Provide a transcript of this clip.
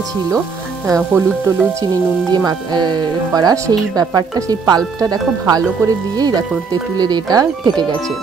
ছিল হলুদ টলুদ চিনি নুন দিয়ে করা, সেই ব্যাপারটা, সেই পাল্পটা দেখো ভালো করে দিয়েই দেখো তেঁতুলের এটা থেকে গেছে।